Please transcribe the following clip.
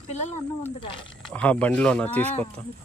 పిల్లలు అన్నం ఉందిగా. బండిలోనా తీసుకొస్తా.